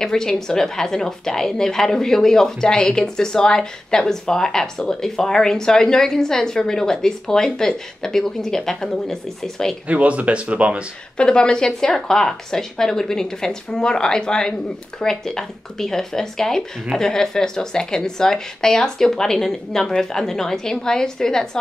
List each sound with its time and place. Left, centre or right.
0.0 s a woman's voice: centre
9.8 s speech: right
11.1 s a woman's voice: centre